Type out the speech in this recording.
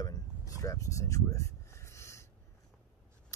Straps to cinch with.